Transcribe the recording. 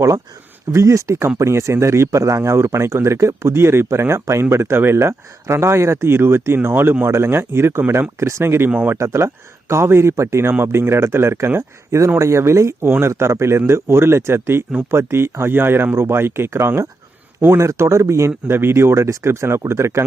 போகலாம். விஎஸ்டி கம்பெனியை சேர்ந்த ரீப்பர் தாங்க விற்பனைக்கு வந்திருக்கு. புதிய ரீப்பருங்க, பயன்படுத்தவே இல்லை. 2024 மாடலுங்க. இருக்கும் இடம் கிருஷ்ணகிரி மாவட்டத்தில் காவேரிப்பட்டினம் அப்படிங்கிற இடத்துல இருக்குங்க. இதனுடைய விலை ஓனர் தரப்பிலிருந்து 1,35,000 ரூபாய் கேட்குறாங்க. ஓனர் தொடர்பு எண் இந்த வீடியோவோட டிஸ்கிரிப்ஷனில் கொடுத்துருக்காங்க.